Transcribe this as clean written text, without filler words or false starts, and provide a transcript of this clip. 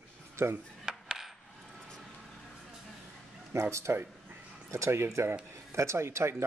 Done. Now it's tight. That's how you get it down. That's how you tighten down.